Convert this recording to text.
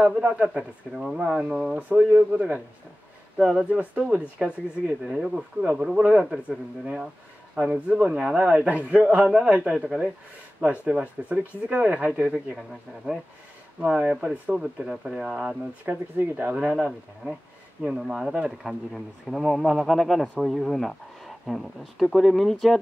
危なかったですけども、まあ、そういうことがありました。だから私はストーブに近づきすぎるとね、よく服がボロボロだったりするんでね、ズボンに穴が開いたりとかね、まあしてまして、それ気づかないで履いてる時がありましたからね。まあやっぱりストーブってのはやっぱり近づきすぎて危ないなみたいなね、いうのをまあ改めて感じるんですけども、まあなかなかね、そういうふうな、そしてこれミニチュア。